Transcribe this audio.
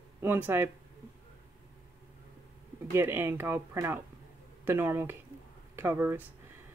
Once I get ink, I'll print out the normal covers.